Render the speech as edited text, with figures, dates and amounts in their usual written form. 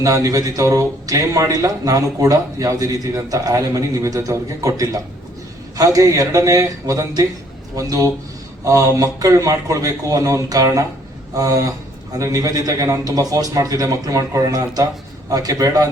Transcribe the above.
ನಿವೇದಿತ ಅವರು ಕ್ಲೇಮ್ ಮಾಡಿಲ್ಲ. ನಾನು ಕೂಡ ಯಾವುದೇ ರೀತಿಯಾದಂಥ ಆಲಿಮನಿ ನಿವೇದಿತ ಅವ್ರಿಗೆ ಕೊಟ್ಟಿಲ್ಲ. ಹಾಗೆ ಎರಡನೇ ವದಂತಿ ಒಂದು ಮಕ್ಕಳು ಮಾಡ್ಕೊಳ್ಬೇಕು ಅನ್ನೋ ಒಂದು ಕಾರಣ. ಅಂದ್ರೆ ನಿವೇದಿತಾಗೆ ನಾನು ತುಂಬಾ ಫೋರ್ಸ್ ಮಾಡ್ತಿದ್ದೆ ಮಕ್ಕಳು ಮಾಡ್ಕೊಳ್ಳೋಣ ಅಂತ. ಆಕೆ ಬೇಡ.